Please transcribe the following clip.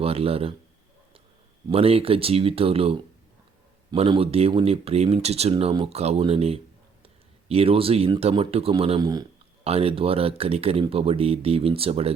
వార్లారా, మన యొక్క జీవితంలో మనము దేవుణ్ణి ప్రేమించుచున్నాము కావుననే ఈరోజు ఇంత మట్టుకు మనము ఆయన ద్వారా కనికరింపబడి దీవించబడ.